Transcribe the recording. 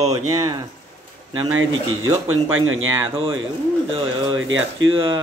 Nha. Năm nay thì chỉ rước quanh quanh ở nhà thôi. Úi giời ơi, đẹp chưa?